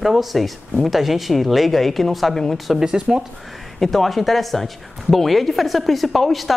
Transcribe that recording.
Para vocês. Muita gente leiga aí que não sabe muito sobre esses pontos, então acho interessante. Bom, e a diferença principal está